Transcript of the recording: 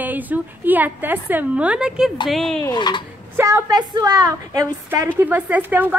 Beijo e até semana que vem. Tchau, pessoal! Eu espero que vocês tenham gostado.